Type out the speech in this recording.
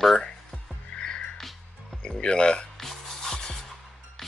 I'm gonna